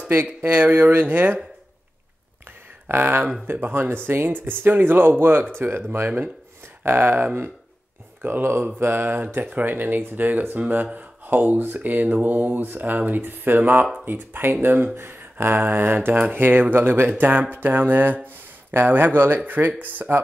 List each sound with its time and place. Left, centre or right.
0.2 s speech: right
2.9 s speech: right